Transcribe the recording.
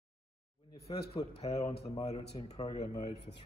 When you first put power onto the motor, it's in program mode for